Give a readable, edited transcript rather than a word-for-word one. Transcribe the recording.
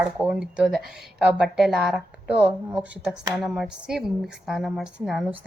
ಆಡ್ಕೊಂಡಿದ್ದೋದೆ. ಬಟ್ಟೆ ಎಲ್ಲ ಆರಾಕ್ಬಿಟ್ಟು ಮೋಕ್ಷಿತಕ್ಕೆ ಸ್ನಾನ ಮಾಡಿಸಿ, ಮಮ್ಮಿಗೆ ಸ್ನಾನ ಮಾಡಿಸಿ, ನಾನು.